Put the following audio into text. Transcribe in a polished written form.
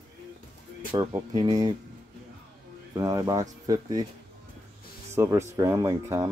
Purple Peony, Finale Box 50. Silver Scrambling Comet.